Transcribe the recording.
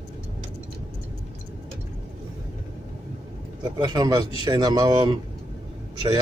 Zapraszam Was dzisiaj na małą przejażdżkę.